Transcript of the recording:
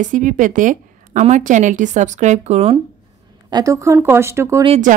Recipe পেতে আমার চ্যানেলটি সাবস্ক্রাইব করুন। এতক্ষণ কষ্ট করে।